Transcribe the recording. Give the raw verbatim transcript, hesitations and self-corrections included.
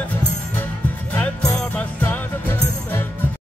And for my son of